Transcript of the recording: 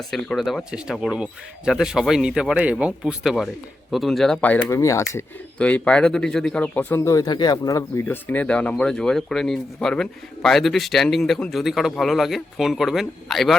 Sell করে দেওয়ার চেষ্টা করব, যাতে সবাই নিতে পারে এবং পুষতে পারে, নতুন যারা পায়রাপ্রেমী আছে। তো এই পায়রা দুটি যদি কারো পছন্দ হয়ে থাকে, আপনারা ভিডিও স্ক্রিনে দেওয়া নম্বরে যোগাযোগ করে নিতে পারবেন। পায়রা দুটি স্ট্যান্ডিং দেখুন, যদি কারো ভালো লাগে ফোন করবেন। এবার।